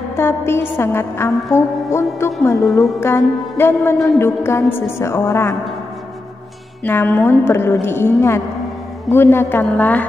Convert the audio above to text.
tapi sangat ampuh untuk meluluhkan dan menundukkan seseorang. Namun perlu diingat, gunakanlah